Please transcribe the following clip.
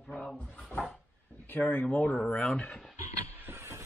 Problem carrying a motor around.